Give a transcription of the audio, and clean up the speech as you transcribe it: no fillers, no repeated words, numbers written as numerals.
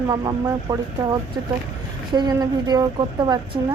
মামামের পরীক্ষা হচ্ছে, তো সেই জন্য ভিডিও করতে পারছি না।